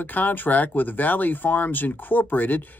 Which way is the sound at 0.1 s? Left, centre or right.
Left.